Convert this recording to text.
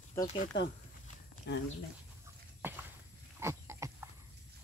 Ito, ito. Ah, dali.